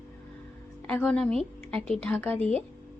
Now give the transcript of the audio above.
এখন আমি একটি ঢাকা দিয়ে